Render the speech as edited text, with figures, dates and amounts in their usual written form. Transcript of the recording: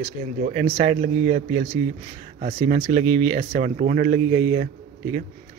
इसके जो इन साइड लगी हुई है PLC Siemens की लगी हुई है, S7 200 लगी गई है, ठीक है।